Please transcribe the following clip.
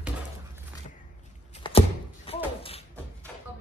Oh.